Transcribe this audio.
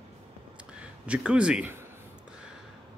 Jacuzzi.